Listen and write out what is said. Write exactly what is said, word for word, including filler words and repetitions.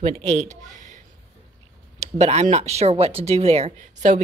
an eight, but I'm not sure what to do there. So.